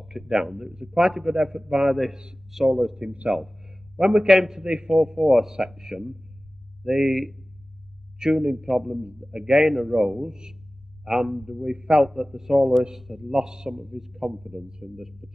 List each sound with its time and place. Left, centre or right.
0.0 s speech: centre
2.1 s speech: centre
2.5 s a man's voice: centre
3.3 s a sound: centre
4.0 s a man's voice: centre
8.2 s a man's voice: centre
13.4 s speech: centre